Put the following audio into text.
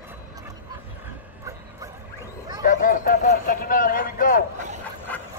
Step up, step up, second round, here we go.